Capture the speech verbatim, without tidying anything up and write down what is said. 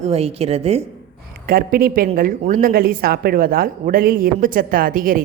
வகிக்கிறது. கர்ப்பிணி பெண்கள் உளுந்தங்களி சாப்பிடுவதால் உடலில் இரும்புச்சத்து அதிகரித்து.